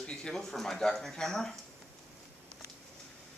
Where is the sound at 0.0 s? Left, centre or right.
Centre.